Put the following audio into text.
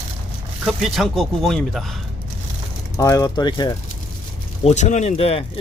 커피 창고 90입니다. 아, 이것도 이렇게 5,000원인데.